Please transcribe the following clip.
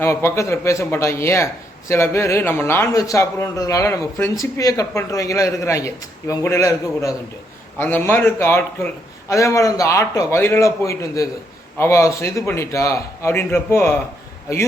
நம்ம பக்கத்தில் பேச மாட்டாங்க. ஏன்? சில பேர் நம்ம நான்வெஜ் சாப்பிட்றோன்றதுனால நம்ம ஃப்ரெண்ட்ஷிப்பையே கட் பண்ணுறவங்களாம் இருக்கிறாங்க, இவன் கூட எல்லாம் இருக்கக்கூடாதுன்ட்டு. அந்த மாதிரி இருக்க ஆட்கள். அதே மாதிரி அந்த ஆட்டோ வைரலாக போயிட்டு இருந்தது, அவள் இது பண்ணிட்டா அப்படின்றப்போ.